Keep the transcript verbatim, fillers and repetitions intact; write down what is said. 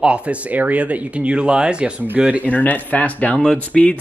Office area that you can utilize. You have some good internet, fast download speeds.